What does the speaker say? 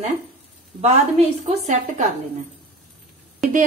बाद में इसको सेट कर लेना है।